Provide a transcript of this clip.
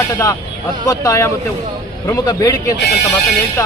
ಹೋರಾಟದ ಹಕ್ಕೊತ್ತಾಯ ಮತ್ತು ಪ್ರಮುಖ ಬೇಡಿಕೆ ಅಂತಕ್ಕಂಥ ಮಾತನ್ನು ಹೇಳ್ತಾ.